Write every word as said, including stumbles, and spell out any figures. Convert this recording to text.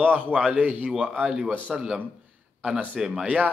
Allahu alayhi wa alihi wasallam anasema, ya.